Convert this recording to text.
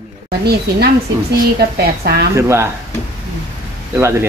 วันนี้สินำ 14 กับ 83 คิดว่าจะ